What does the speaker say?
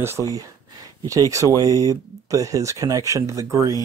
He takes away his connection to the green.